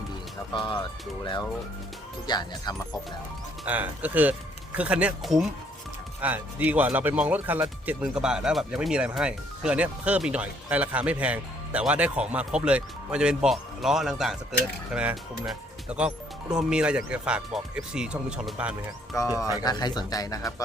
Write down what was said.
ดี แล้วก็ดูแล้วทุกอย่างเนี่ยทำมาครบแล้ว ก็คือคันเนี้ยคุ้ม ดีกว่าเราไปมองรถคันละ70,000กว่าบาทแล้วแบบยังไม่มีอะไรมาให้ คืออันเนี้ยเพิ่มอีกหน่อยในราคาไม่แพง แต่ว่าได้ของมาครบเลยมันจะเป็นเบาะล้อต่างๆสเกิร์ตใช่ไหมคุ้มนะ แล้วก็คุณโอมมีอะไรอยากจะฝากบอก FC ช่องมิชอนรถบ้านไหมฮะ ก็ เผื่อ ถ้าใครสนใจนะครับ